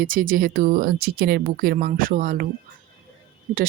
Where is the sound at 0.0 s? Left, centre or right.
Right.